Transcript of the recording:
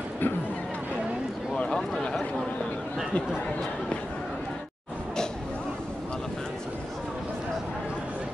Var han med det här torget? Nej. Alla fansen.